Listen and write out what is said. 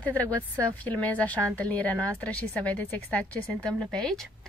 Foarte drăguț să filmez așa întâlnirea noastră și să vedeți exact ce se întâmplă pe aici.